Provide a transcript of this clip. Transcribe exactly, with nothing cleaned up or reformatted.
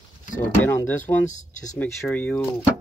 So again, on this ones, just make sure you